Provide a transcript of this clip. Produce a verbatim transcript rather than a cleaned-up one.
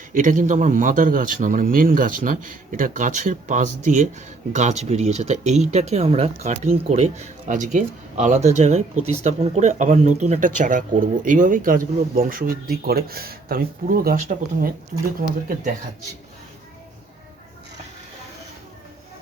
এটা কিন্তু আমার মাদার গাছ নয়, মানে মেন গাছ নয়, এটা গাছের পাশ দিয়ে গাছ বেরিয়েছে। তা এইটাকে আমরা কাটিং করে আজকে আলাদা জায়গায় প্রতিস্থাপন করে আবার নতুন একটা চারা করব। এইভাবেই গাছগুলো বংশবৃদ্ধি করে। তা আমি পুরো গাছটা প্রথমে তুলে তোমাদেরকে দেখাচ্ছি।